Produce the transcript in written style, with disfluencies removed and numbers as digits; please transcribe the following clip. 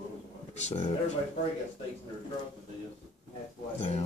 Accept. Everybody's probably got stakes in their truck with this. Down.